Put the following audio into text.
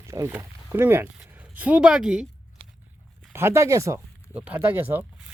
쩔고. 그러면 수박이 바닥에서.